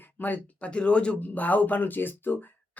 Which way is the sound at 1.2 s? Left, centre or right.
Left.